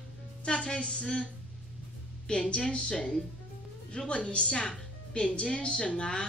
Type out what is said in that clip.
榨菜丝、扁尖笋，如果你下扁尖笋啊。